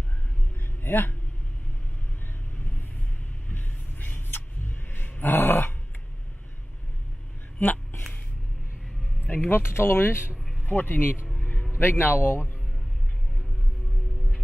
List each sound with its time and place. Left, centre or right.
0.8 s speech: left
3.5 s a sound: left
5.4 s dog: left
7.5 s a sound: left
9.5 s speech: left
10.6 s speech: left